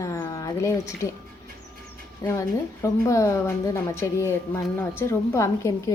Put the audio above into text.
அதிலே வச்சுட்டேன். இதை வந்து ரொம்ப வந்து நம்ம செடியை மண்ணை வச்சு ரொம்ப அமுக்கி அமுக்கி.